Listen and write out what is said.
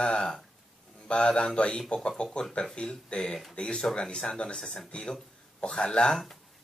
Va dando ahí poco a poco el perfil de irse organizando en ese sentido. Ojalá.